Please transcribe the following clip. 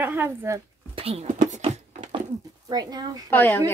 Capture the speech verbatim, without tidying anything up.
I don't have the pants right now. Oh, yeah, okay.